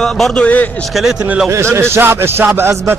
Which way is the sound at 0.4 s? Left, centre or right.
Centre.